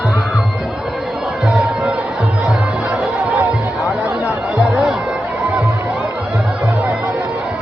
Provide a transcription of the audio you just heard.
เอาแล้วพี่น้อง เอาแล้วเด้อ